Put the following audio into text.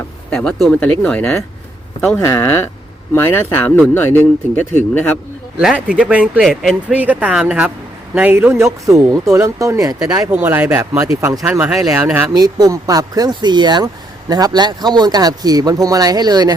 แต่ว่าตัวมันจะเล็กหน่อยนะ ต้องหาไม้หน้าสามหนุนหน่อยนึงถึงจะถึงนะครับ และถึงจะเป็นเกรด Entry ก็ตามนะครับ ในรุ่นยกสูงตัวเริ่มต้นเนี่ยจะได้พวงมาลัยแบบ Multifunction มาให้แล้วนะฮะ มีปุ่มปรับเครื่องเสียงนะครับ และข้อมูลการขับขี่บนพวงมาลัยให้เลยนะ